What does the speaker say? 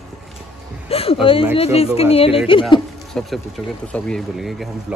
और इसमें रिस्क नहीं है, लेकिन आप सबसे पूछोगे तो सब यही बोलेंगे कि हम।